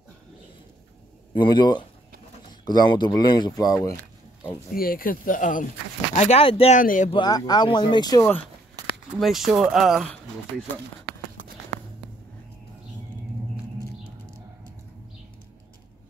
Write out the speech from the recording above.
You want me to do it? Because I want the balloons to fly away. Okay. Yeah, because I got it down there, but I want to make sure. You want to say something?